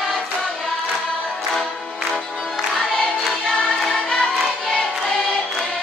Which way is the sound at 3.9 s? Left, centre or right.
Centre.